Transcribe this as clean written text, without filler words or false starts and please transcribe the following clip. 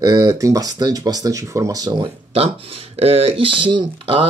Tem bastante, bastante informação aí, tá? E sim, a